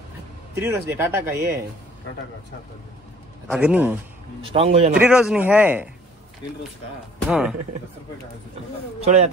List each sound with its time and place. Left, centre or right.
0.6 s speech: centre
3.4 s speech: centre
4.5 s speech: centre
4.9 s speech: centre
7.2 s speech: centre
9.0 s a man's voice: centre